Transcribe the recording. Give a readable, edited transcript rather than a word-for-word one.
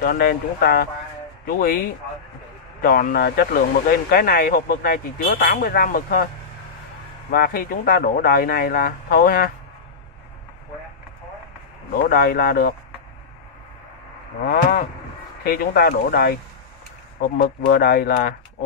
Cho nên chúng ta chú ý chọn chất lượng mực in. Cái này hộp mực này chỉ chứa 80 gram mực thôi. Và khi chúng ta đổ đầy này là thôi ha. Đổ đầy là được. Đó, khi chúng ta đổ đầy, hộp mực vừa đầy là.